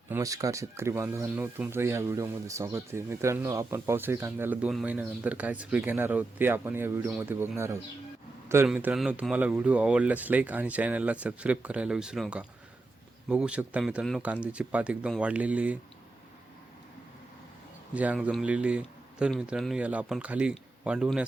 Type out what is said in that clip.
नमस्कार शेतकरी बांधवांनो, तुमचं या व्हिडिओमध्ये स्वागत आहे. मित्रांनो, आपण पावसाळी कांद्याला 2 महिन्यानंतर काय स्प्रे घेणार आहोत ते आपण या व्हिडिओमध्ये बघणार आहोत. तर मित्रांनो, तुम्हाला व्हिडिओ आवडल्यास लाईक आणि चॅनलला सबस्क्राईब करायला विसरू नका. बघू शकता मित्रांनो, कांद्याची पात एकदम वाढलेली आहे, जांग जमलेली आहे. तर मित्रांनो, याला आपण खाली वाढवण्यास.